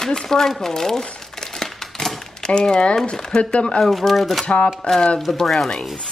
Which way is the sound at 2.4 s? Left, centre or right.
Left.